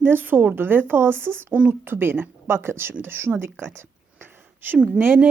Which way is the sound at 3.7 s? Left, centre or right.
Right.